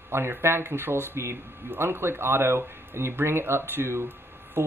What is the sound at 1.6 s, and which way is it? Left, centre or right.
Speech, right.